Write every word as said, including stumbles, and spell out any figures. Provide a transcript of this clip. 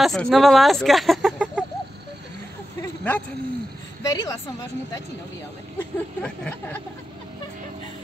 Nová láska. Natalie. Verila som vášmu tatinovi, ale.